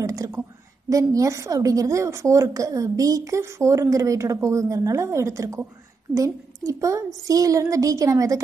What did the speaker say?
எடுத்திருக்கோம். தென் எஃப் அப்படிங்கிறது 4க்கு, பிக்கு 4ங்கிற வெயிட்டோட போகுதுங்கிறனால எடுத்திருக்கோம். தென் இப்போ சியிலேருந்து டிக்கு நம்ம எதை